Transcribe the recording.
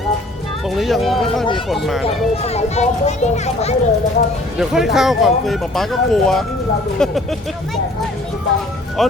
ตรงนี้ยังไม่ค่อยมีคนมานะ เดี๋ยวค่อยเข้าก่อนสิป๊าป๊าก็กลัว อ๋อ